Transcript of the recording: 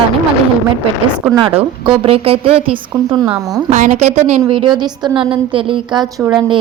అని మళ్ళీ helmet పెట్టేసుకున్నాడు. Go break అయితే తీసుకుంటున్నాము. ఆయనకైతే నేను వీడియో తీస్తున్నానని తెలియక చూడండి.